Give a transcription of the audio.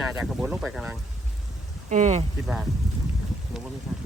น่าจะขบวนลงไปข้างล่าง อืม คิดว่าหนูบ่มีทาง